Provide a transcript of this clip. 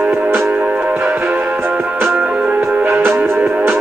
(no speech)